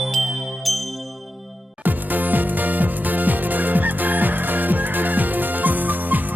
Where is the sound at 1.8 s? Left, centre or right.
Right.